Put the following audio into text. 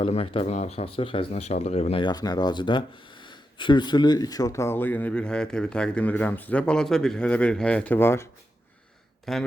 Ali məktəbin arxası, Xəzinə Şadlıq evinə yaxın ərazidə kürsülü iki otaqlı yeni bir həyət evi təqdim edirəm sizə. Balaca bir hələ bir həyəti var. Təmir.